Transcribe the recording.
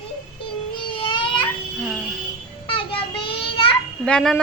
হ্যাঁ। ব্যানানা।